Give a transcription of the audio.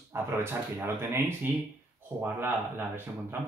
Aprovechar que ya lo tenéis y jugar la versión con trampa.